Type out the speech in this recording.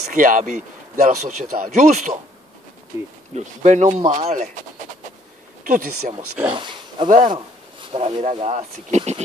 Schiavi della società, giusto? Sì, giusto. Beh, non male. Tutti siamo schiavi, è vero? Bravi ragazzi che.